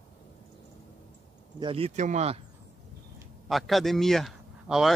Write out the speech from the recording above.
E ali tem uma academia ao ar.